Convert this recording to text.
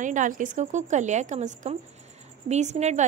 पानी डाल के इसको कुक कर लिया है कम से कम 20 मिनट बाद।